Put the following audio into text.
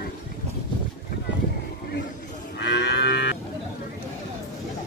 (no speech)